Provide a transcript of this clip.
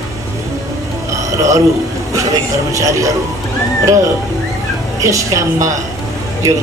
र अरू सबै कर्मचारीहरू र यस काममा।